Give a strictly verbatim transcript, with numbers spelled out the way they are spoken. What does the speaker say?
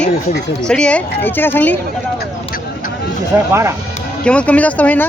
सडी आहे. याची काय सांगली? बारा. किंमत कमी जास्त होईल ना?